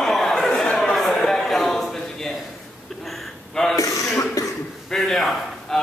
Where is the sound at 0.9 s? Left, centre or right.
Centre.